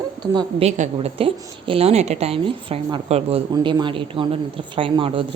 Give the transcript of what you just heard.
ತುಂಬ ಬೇಕಾಗಿಬಿಡುತ್ತೆ. ಎಲ್ಲವನ್ನೂ at a ಟೈಮೇ ಫ್ರೈ ಮಾಡ್ಕೊಳ್ಬೋದು. ಉಂಡೆ ಮಾಡಿ ಇಟ್ಕೊಂಡು ನಂತರ ಫ್ರೈ ಮಾಡೋದ್ರಿಂದ.